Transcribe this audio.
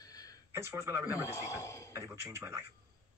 Henceforth will I remember this secret, and it will change my life.